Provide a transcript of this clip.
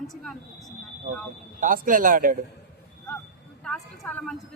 మంచిగా అనిపించింది నాకు, నా ఓకే. opinion. టాస్క్లు ఎలా ఆడాడు? టాస్క్ చాలా మంచిగా.